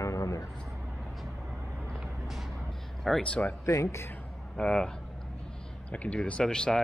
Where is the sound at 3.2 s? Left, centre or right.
Centre.